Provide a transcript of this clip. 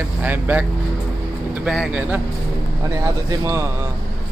I am back with the bang, होइन। अनि आज चाहिँ म।